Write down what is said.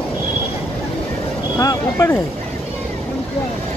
हाँ, ऊपर है।